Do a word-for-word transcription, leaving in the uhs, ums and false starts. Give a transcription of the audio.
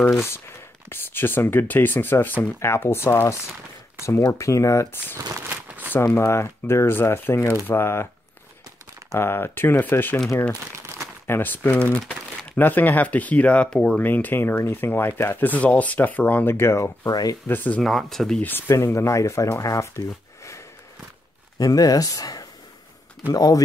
Just some good tasting stuff, some applesauce, some more peanuts, some, uh, there's a thing of, uh, uh, tuna fish in here, and a spoon. Nothing I have to heat up or maintain or anything like that. This is all stuff for on the go, right? This is not to be spending the night if I don't have to. In this, all the